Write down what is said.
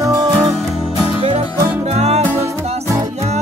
Pero al contrario estás allá.